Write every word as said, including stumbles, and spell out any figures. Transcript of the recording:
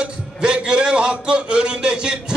Ve grev hakkı önündeki